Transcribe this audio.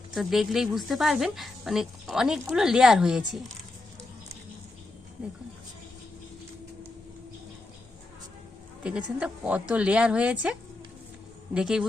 তো দেখলেই বুঝতে পারবেন মানে অনেকগুলো লেয়ার হয়েছে। দেখুন, দেখেছেন তো কত লেয়ার হয়েছে, দেখেই।